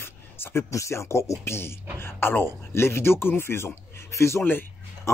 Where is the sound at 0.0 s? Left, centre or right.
Left.